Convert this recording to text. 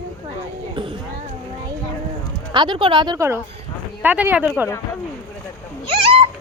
আদর করো, আদর করো, তাড়াতাড়ি আদর করো।